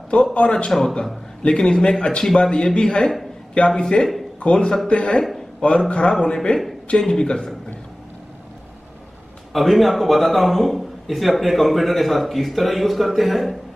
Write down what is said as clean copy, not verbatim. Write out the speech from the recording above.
तो और अच्छा होता, लेकिन इसमें एक अच्छी बात यह भी है कि आप इसे खोल सकते हैं और खराब होने पे चेंज भी कर सकते हैं। अभी मैं आपको बताता हूं इसे अपने कंप्यूटर के साथ किस तरह यूज करते हैं।